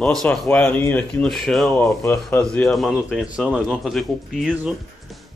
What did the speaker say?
Nosso aquarinho aqui no chão, ó, para fazer a manutenção, nós vamos fazer com o piso.